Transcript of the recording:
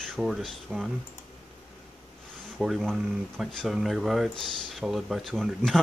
Shortest one, 41.7 megabytes, followed by 209.